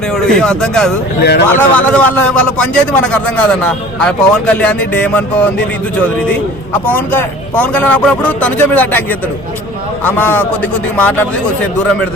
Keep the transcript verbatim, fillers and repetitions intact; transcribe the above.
ఎవడు ఏం అర్థం కాదు. వాళ్ళ వాళ్ళది వాళ్ళ వాళ్ళ పంచాయతీ మనకు అర్థం కాదన్న. ఆ పవన్ కళ్యాణ్, డేమన్ పవన్, రీతు చౌదరిది. ఆ పవన్ క- పవన్ కళ్యాణ్ అప్పుడప్పుడు తనుజ మీద అటాక్ చేస్తాడు. ఆమె కొద్ది కొద్దిగా మాట్లాడుతుంది, కొద్దిసేపు దూరం పెడుతుంది.